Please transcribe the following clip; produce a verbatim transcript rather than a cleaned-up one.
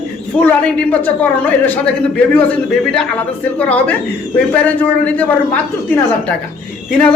Full running ডিম বাচ্চা করানো। এটার সাথে কিন্তু বেবিও আছে, কিন্তু বেবিটা আলাদা সেল করা হবে। তো এই প্যারেন্ট জোড়াটা নিতে পারবেন মাত্র তিন হাজার টাকা, তিন হাজার।